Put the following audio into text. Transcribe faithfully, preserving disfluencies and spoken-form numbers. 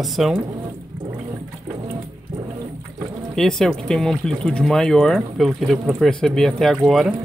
Esse é o que tem uma amplitude maior, pelo que deu para perceber até agora.